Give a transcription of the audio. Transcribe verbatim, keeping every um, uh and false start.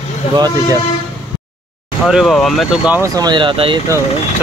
बहुत ही ज़्यादा। अरे बाबा, मैं तो गांव समझ रहा था, ये तो।